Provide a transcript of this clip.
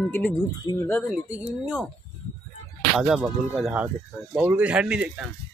उनके लिए दूध फ्री मिल रहा तो लेते क्यों नहीं हो? आजा बबूल का झाड़ दिखा। बबूल के झाड़ नहीं देखता मैं।